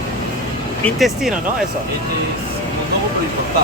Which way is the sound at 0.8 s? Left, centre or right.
Centre.